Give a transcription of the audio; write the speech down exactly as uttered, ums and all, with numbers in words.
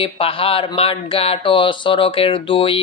পাহাড়, মাঠঘাট ও সড়কের দুই।